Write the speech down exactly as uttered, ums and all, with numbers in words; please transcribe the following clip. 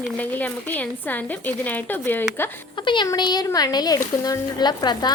ഉണ്ടെങ്കിൽ നമുക്ക് എൻസാൻഡും ഇതിനായിട്ട് ഉപയോഗിക്കാം. അപ്പോൾ നമ്മുടെ ഈ ഒരു മണൽ എടുക്കുന്നതിനുള്ള പ്രധാന